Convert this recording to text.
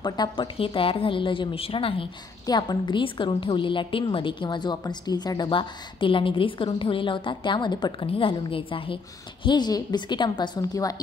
पटापट हे तयार झालेलं जे मिश्रण आहे ते आपण ग्रीस करून ठेवलेल्या टिनमध्ये किंवा जो आपण स्टीलचा डबा तेलाने ग्रीस करून ठेवलेला होता त्यामध्ये पटकन हे घालून घ्यायचं आहे. हे जे बिस्किटांपासून किंवा